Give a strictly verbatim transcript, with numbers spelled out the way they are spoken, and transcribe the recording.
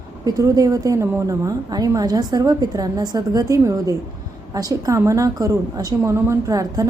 पितृदेवते नमो नमा आणि माझ्या सर्व पितरांना सद्गती मिळू दे अशी कामना करून, अशी मनोमन प्रार्थना.